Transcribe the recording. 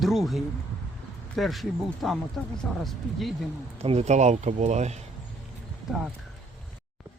Другий. Перший був там, отак зараз підійдемо. Там, де та лавка була. Так.